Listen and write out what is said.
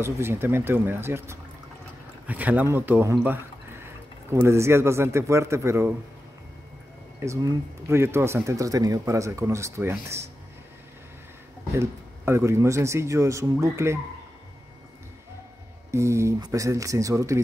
Suficientemente húmeda, ¿cierto? Acá la motobomba, como les decía, es bastante fuerte, pero es un proyecto bastante entretenido para hacer con los estudiantes. El algoritmo es sencillo, es un bucle y pues el sensor utiliza